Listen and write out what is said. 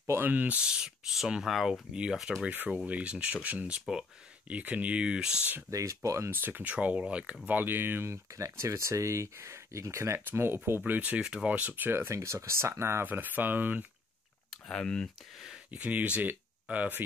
Buttons, somehow you have to read through all these instructions, but you can use these buttons to control like volume, connectivity. You can connect multiple Bluetooth devices up to it. I think it's like a sat nav and a phone. You can use it for